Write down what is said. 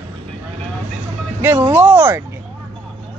Good Lord.